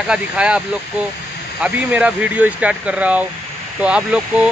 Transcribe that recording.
का दिखाया आप लोग को। अभी मेरा वीडियो स्टार्ट कर रहा हूँ, तो आप लोग को।